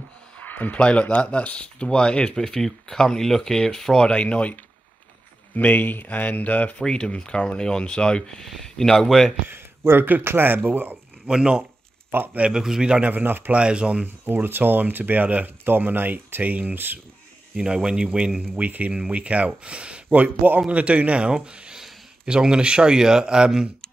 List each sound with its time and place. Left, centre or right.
0.5 s a sound: left
0.7 s speech: left
4.1 s speech: left
5.6 s speech: left
6.8 s speech: centre
9.5 s speech: right
11.2 s speech: centre
13.0 s speech: right
13.6 s speech: right
14.0 s speech: right
17.6 s speech: centre
18.6 s speech: right
20.2 s speech: right
20.6 s speech: right